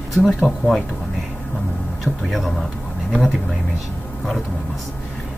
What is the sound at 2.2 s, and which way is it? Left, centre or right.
Speech, centre.